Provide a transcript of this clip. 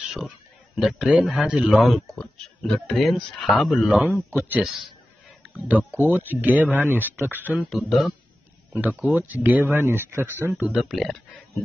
Sure. The train has a long coach. The trains have long coaches. The coach gave an instruction to the player.